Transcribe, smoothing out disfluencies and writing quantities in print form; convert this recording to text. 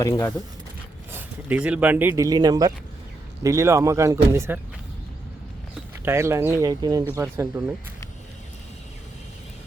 కాదు. డీజిల్ బండి, ఢిల్లీ నెంబర్, ఢిల్లీలో అమ్మకానికి ఉంది సార్. టైర్లు అన్నీ 80-90% ఉన్నాయి.